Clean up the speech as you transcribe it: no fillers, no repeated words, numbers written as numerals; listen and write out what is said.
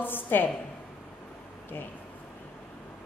Stem. Okay.